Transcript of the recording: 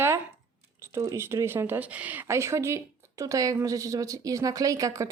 Tu i z drugiej strony też. A jeśli chodzi tutaj, jak możecie zobaczyć, jest naklejka.